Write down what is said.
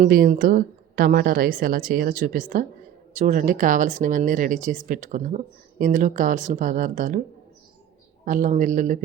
బియ్యంతో టమాటా రైస్ ఎలా చేయాలో చూపిస్తా చూడండి. కావాల్సినవన్నీ రెడీ చేసి పెట్టుకున్నాను. ఇందులో కావాల్సిన పదార్థాలు అల్లం వెల్లుల్లి.